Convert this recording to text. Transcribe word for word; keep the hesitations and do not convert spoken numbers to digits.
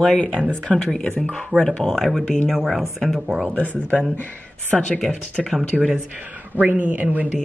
Light, and this country is incredible. I would be nowhere else in the world. This has been such a gift to come to. It is rainy and windy.